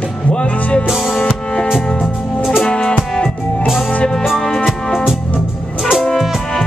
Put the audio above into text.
What you gonna do? What you gonna do?